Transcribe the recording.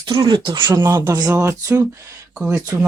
Каструлю, то що треба, взяла цю, коли цю.